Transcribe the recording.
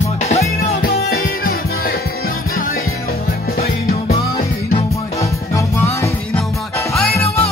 Ay, no mai, no mai, no mai, no mai, ay, no mai, no mai, no mai, no mai, ay, no.